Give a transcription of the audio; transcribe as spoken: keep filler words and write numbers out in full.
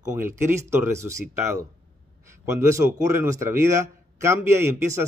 con el Cristo resucitado. Cuando eso ocurre, nuestra vida cambia y empieza a